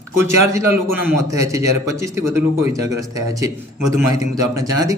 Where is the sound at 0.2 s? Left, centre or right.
Centre.